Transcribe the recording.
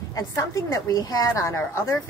And something that we had on our other